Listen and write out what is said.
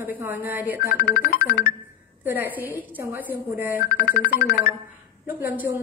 Bạch hỏi ngài Địa Tạng Bồ Tát rằng: thưa đại sĩ, trong cõi Diêm Phù Đề có chúng sanh nào lúc lâm chung.